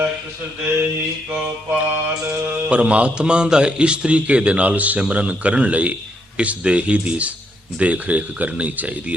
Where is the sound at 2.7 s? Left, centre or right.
Right.